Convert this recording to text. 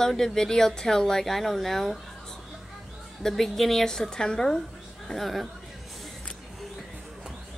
The video till like, I don't know, the beginning of September. I don't know.